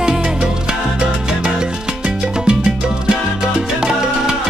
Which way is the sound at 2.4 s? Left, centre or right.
Right.